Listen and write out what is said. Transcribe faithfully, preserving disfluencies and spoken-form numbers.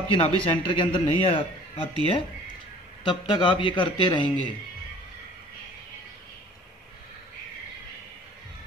आपकी नाभि सेंटर के अंदर नहीं आती है तब तक आप ये करते रहेंगे।